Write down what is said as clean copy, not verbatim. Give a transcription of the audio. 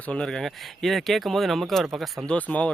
சொல்லிருக்காங்க. இதை கேட்கும் போது நமக்கு ஒரு பக்கம் சந்தோஷமாகவும்.